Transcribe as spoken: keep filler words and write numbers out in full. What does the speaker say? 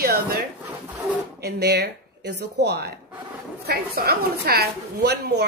Other, and there is a quad. Okay, so I'm gonna tie one more.